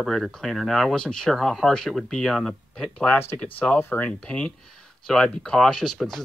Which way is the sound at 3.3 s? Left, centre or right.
Centre.